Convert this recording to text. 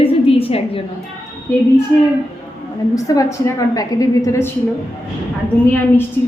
দিয়েছে একজন, কে দিয়েছে মানে বুঝতে পারছি না, কারণ প্যাকেটের ভিতরে ছিল। আর দুনিয়ার মিষ্টি।